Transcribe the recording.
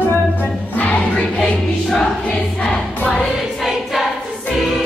Angry pygmy shook his head. Why did it take death to see?